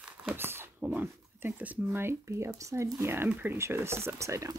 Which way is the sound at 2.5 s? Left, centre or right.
Right.